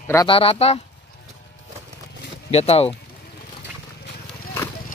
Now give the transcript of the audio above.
Rata-rata nggak tahu.